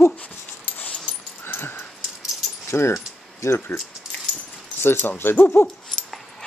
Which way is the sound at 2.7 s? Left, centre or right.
Left.